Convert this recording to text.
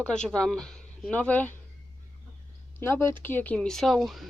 Pokażę Wam nowe nabytki, jakimi są.